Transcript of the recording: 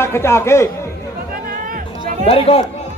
کھچا کے۔ Very good.